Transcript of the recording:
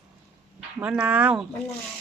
มะนาว มะนาว